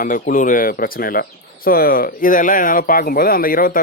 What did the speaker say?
அந்த குளிர் பிரச்சனையில். ஸோ இதெல்லாம் என்னால் பார்க்கும்போது அந்த 26.